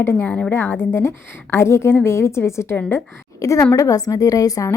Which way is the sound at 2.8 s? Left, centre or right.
Left.